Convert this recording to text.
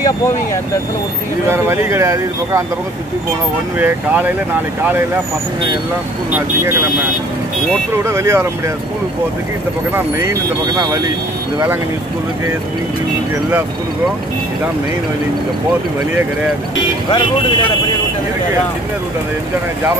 போவீங்க அந்த இடத்துல? இது வேற வழி கிடையாது. இது பக்கம் அந்த பக்கம் சுற்றி போகணும், ஒன் வே. காலையில் நாளைக்கு காலையில் பசங்க எல்லாம் ஸ்கூல், நாளைக்கு திங்கக்கிழமை ஒருத்தர் கூட வெளியே வர முடியாது. ஸ்கூலுக்கு போகிறதுக்கு இந்த பக்கம் தான் மெயின், இந்த பக்கம் தான் வழி. இந்த வேளாங்கண்ணி ஸ்கூலுக்கு, ஸ்ப்ரிங் ஃபீல்டுக்கு, எல்லா ஸ்கூலுக்கும் இதுதான் மெயின் வழி. இங்கே போகிறதுக்கு வழியே கிடையாது. வேற ரூட்டு கிடையாது, பெரிய ரூட் இருக்கு, சின்ன ரூட். அந்த எம்ஜிஆர் ஜாப.